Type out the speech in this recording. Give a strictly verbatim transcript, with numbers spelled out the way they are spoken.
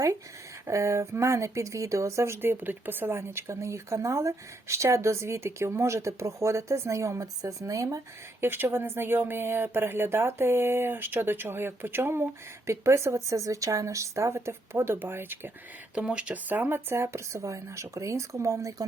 В мене під відео завжди будуть посиланнячка на їх канали. Ще до звітиків можете проходити, знайомитися з ними. Якщо ви не знайомі, переглядати, що до чого, як по чому, підписуватися, звичайно ж, ставити вподобаєчки, тому що саме це просуває наш українськомовний контент.